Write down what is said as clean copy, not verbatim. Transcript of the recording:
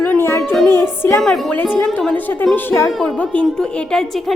নেওয়ার জন্য এসেছিলাম আর বলেছিলাম তোমাদের সাথে আমি শেয়ার করব, কিন্তু এটার যেখানে।